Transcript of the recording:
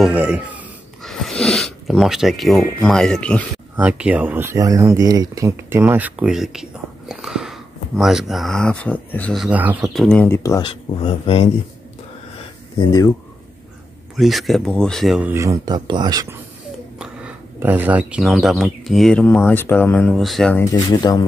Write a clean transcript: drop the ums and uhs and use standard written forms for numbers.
Velho. Eu mostro aqui mais aqui. Aqui, ó, você olhando direitinho que tem mais coisa aqui, ó. Mais garrafa, essas garrafas tudinho de plástico vende, entendeu? Por isso que é bom você juntar plástico. Apesar que não dá muito dinheiro, mas pelo menos você, além de ajudar o